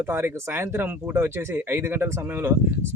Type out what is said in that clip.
తారీఖు సాయంత్రం పూట వచ్చేసి 5 గంటల సమయంలో.